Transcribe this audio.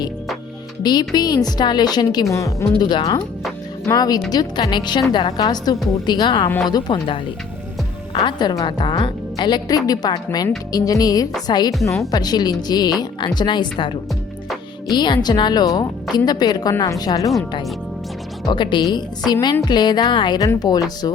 DP ఇన్స్టాలేషన్కి ముందుగా మా విద్యుత్ కనెక్షన్ దరఖాస్తు పూర్తిగా ఆమోదు పొందాలి. ఆ తర్వాత electric department engineer సైట్ను పరిశీలించి అంచనా ఇస్తారు. ఈ అంచనాలో కింద పేర్కొన్న అంశాలు ఉంటాయి. 1, సిమెంట్ లేదా ఐరన్ పోల్స్.